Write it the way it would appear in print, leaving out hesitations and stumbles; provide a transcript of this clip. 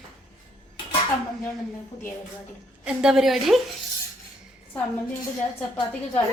ചമ്മന്തി കൊണ്ട് പുതിയ പരിപാടി. എന്താ പരിപാടി? ചമ്മന്തി കൊണ്ട് ചപ്പാത്തിക്ക് കറി.